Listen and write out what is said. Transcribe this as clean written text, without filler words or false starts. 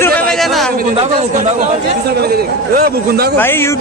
रुपये में देना. भाई.